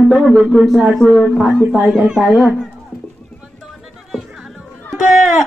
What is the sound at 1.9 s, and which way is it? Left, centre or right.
Speech, centre.